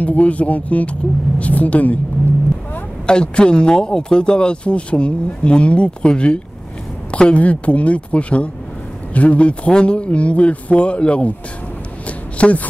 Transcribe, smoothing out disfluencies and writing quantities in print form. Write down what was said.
Nombreuses rencontres spontanées. Actuellement en préparation sur mon nouveau projet, prévu pour mai prochain, je vais prendre une nouvelle fois la route. Cette